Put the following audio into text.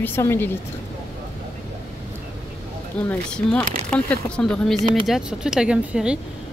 800 ml. On a ici moins 34% de remise immédiate sur toute la gamme Fairy.